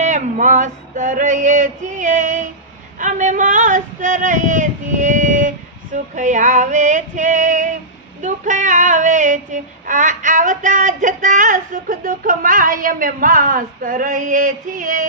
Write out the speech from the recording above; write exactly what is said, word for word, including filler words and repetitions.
મસ્ત રહીએ છીએ, અમે મસ્ત રહીએ છીએ. સુખ આવે છે, દુઃખ આવે છે, આ આવતા જતા સુખ દુઃખમાં અમે મસ્ત રહીએ છીએ.